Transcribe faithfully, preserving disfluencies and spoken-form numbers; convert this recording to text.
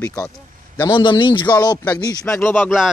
De mondom, nincs galopp, meg nincs meglovaglás.